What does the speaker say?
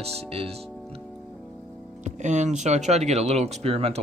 This is, and so I tried to get a little experimental.